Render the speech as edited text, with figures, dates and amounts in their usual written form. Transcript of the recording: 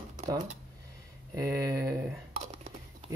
Tá?